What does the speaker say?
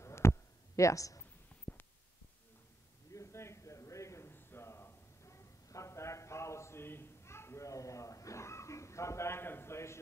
Yes? Do you think that Reagan's cutback policy will cut back inflation?